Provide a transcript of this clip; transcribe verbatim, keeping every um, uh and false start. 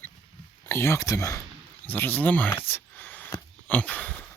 Як тебе? Зараз зламається. Оп.